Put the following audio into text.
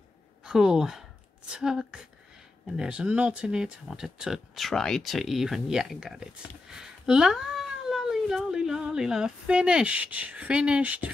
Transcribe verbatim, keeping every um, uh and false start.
Pull, tuck, and there's a knot in it. I wanted to try to even, yeah, I got it. La la la la la la la. Finished, finished.